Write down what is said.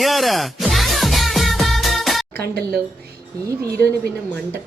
കണ്ടല്ലോ ഈ വീഡിയോന് പിന്നെ മണ്ട.